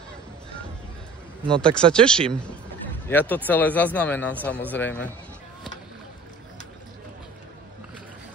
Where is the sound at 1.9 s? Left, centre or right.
Centre.